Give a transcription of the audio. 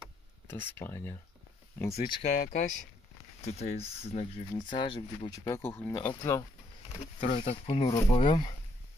Do spania. Muzyczka jakaś. Tutaj jest nagrzewnica, żeby nie było ciepełko, chłodne okno. Trochę tak ponuro powiem.